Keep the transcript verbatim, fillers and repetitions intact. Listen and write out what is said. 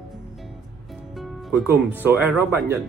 Cuối cùng, số airdrop bạn nhận.